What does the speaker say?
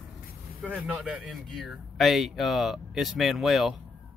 Go ahead and knock that in gear. Hey, it's Manuel.